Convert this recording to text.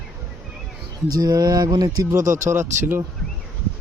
যেভাবে আগুনের তীব্রতা ছড়াচ্ছিল।